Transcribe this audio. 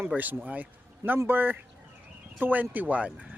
Numbers mo ay number 21.